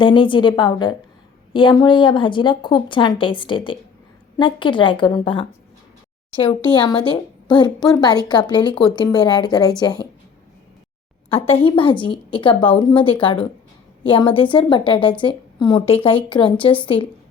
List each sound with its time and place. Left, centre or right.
0.0 s a woman's voice: left
11.3 s a woman's voice: left